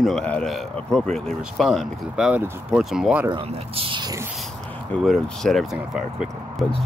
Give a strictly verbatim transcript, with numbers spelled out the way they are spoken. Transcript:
Know how to appropriately respond, because if I would have just poured some water on that, it would have set everything on fire quickly. But